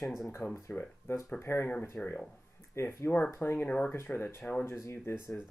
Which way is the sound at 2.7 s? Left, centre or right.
Left.